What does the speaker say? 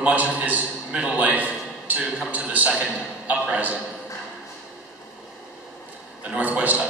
Much of his middle life to come to the second uprising, the Northwest.